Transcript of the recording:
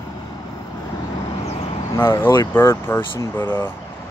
I'm not an early bird person, but